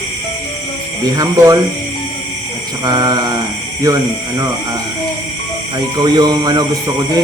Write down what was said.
Be humble. At saka, yun, ano, ay ikaw yung ano gusto ko din.